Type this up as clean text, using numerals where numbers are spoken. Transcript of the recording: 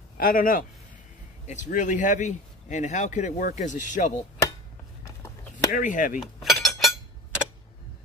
I don't know. It's really heavy, and how could it work as a shovel? It's very heavy.